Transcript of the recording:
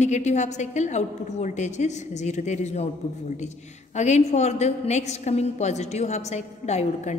Negative half cycle, output voltage is 0, there is no output voltage. Again, for the next coming positive half cycle, diode.